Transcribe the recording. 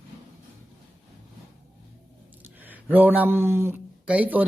Rô 5 cái tôi.